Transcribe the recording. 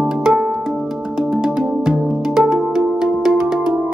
(no speech)